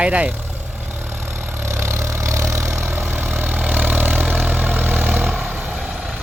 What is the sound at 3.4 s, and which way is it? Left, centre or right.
Vehicle, right.